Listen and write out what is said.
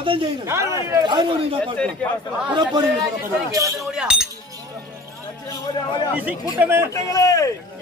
கூட்டமே.